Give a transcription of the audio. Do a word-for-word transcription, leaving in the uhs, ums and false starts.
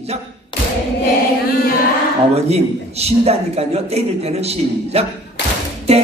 시작. 어머님 쉰다니까요. 때릴 때는 시작.